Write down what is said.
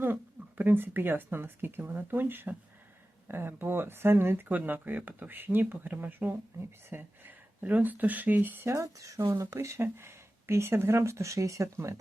Ну, в принципі, ясно, наскільки вона тоньша, бо самі нитки однакові по товщині, по грамажу і все. Льон 160, що воно пише? 50 грам 160 метрів.